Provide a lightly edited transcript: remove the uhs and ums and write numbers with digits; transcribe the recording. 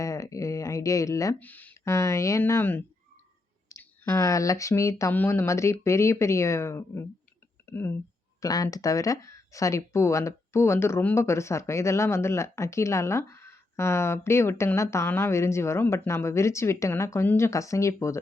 Idea இல்லை. ஏன்னா லக்ஷ்மி, தம்மு இந்த மாதிரி பெரிய பெரிய பிளான்ட் தவிர, சாரி பூ, அந்த பூ வந்து ரொம்ப பெருசாக இருக்கும். இதெல்லாம் வந்து அகிலாலாம் அப்படியே விட்டுங்கன்னா தானாக விரிஞ்சு வரும். பட் நம்ம விரித்து விட்டுங்கன்னா கொஞ்சம் கசங்கி போகுது.